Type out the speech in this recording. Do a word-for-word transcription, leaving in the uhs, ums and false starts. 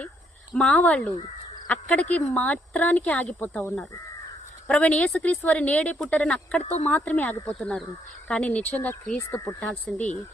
మా వాళ్ళు అక్కడికి మాత్రానికి ఆగిపోతూ ఉన్నారు. ప్రభువైన యేసుక్రీస్తు వారు నేడే పుట్టారని అక్కడితో మాత్రమే ఆగిపోతున్నారు. కానీ నిజంగా క్రీస్తు పుట్టాల్సింది.